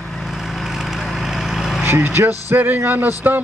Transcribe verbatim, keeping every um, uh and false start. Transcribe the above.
She's just sitting on the stump.